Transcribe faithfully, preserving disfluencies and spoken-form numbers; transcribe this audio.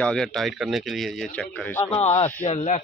आगे टाइट करने के लिए ये चेक करें इसको।